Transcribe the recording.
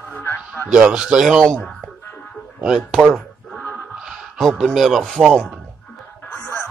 Gotta stay humble. I ain't perfect. Hoping that I fumble.